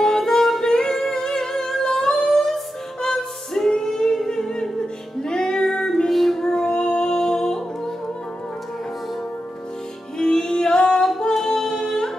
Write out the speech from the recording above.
The billows of sin near me roll, He upon